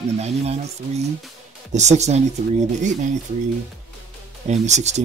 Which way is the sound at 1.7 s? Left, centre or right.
Right.